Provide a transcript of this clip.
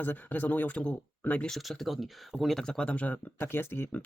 rezonują w ciągu najbliższych 3 tygodni. Ogólnie tak zakładam, że tak jest i